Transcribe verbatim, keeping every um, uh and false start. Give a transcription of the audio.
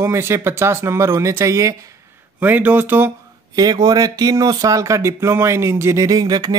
में से पचास नंबर होने चाहिए। वहीं दोस्तों एक और है, तीनों साल का diploma in engineering रखने।